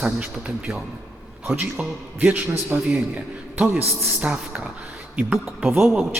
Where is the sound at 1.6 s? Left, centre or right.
Right.